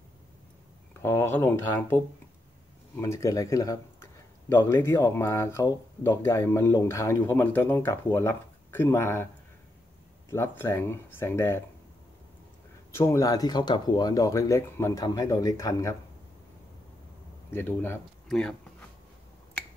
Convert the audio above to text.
พอเขาหลงทางปุ๊บ มันจะเกิดอะไรขึ้นล่ะครับ ดอกเล็กที่ออกมาเขาดอกใหญ่มันหลงทางอยู่เพราะมันต้องกลับหัวรับขึ้นมา รับแสงแดด ช่วงเวลาที่เขากลับหัวดอกเล็กๆมันทำให้ดอกเล็กทันครับ เดี๋ยวดูนะครับนี่ครับ